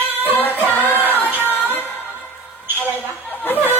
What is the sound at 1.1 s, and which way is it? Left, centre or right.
Music, left.